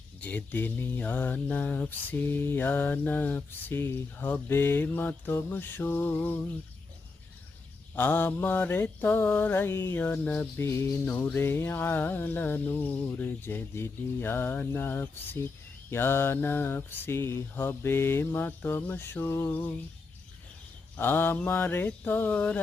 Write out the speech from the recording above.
যেদিন ইয়া নাফসি ইয়া নাফসি হবে মাতম সুর, আমারে তরাইয়া নবী নূরে আলা নূর। যেদিন ইয়া নাফসি ইয়া নাফসি হবে মাতম সুর, আমারে।